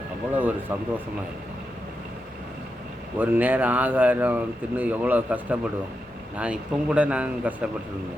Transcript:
அவ்வளோ ஒரு சந்தோஷமாக இருக்கும். ஒரு நேரம் ஆகாரம் தின்னு எவ்வளோ கஷ்டப்படுவோம். நான் இப்போ கூட நான் கஷ்டப்பட்டுருந்தேன்.